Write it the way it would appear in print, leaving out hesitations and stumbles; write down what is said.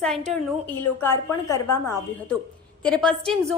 સેન્ટરનું ઈ લોકાર્પણ કરવામાં આવ્યું હતું. ત્યારે પશ્ચિમ ઝોન.